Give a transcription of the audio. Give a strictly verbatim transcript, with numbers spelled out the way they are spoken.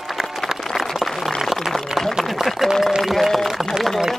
はい、えー、ありがとうございます。